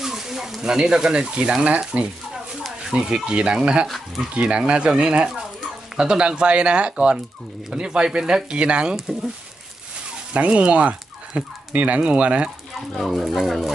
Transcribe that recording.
ขณะนี้เราก็จะกี่หนังนะฮะนี่คือกี่หนังนะฮะนี่กี่หนังนะช่วงนี้นะฮะ เราต้องดังไฟนะฮะก่อนตอนนี้ไฟเป็นแล้วกี่หนัง หนังงัว นี่หนังงัวนะฮะ นั่งหน่อย